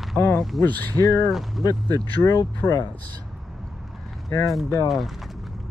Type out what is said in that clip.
Was here with the drill press, and